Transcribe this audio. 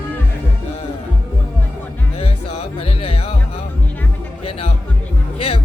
หนึ่ง สอง ไปเรื่อยๆ เอา เปลี่ยนเอา โอเค โอเ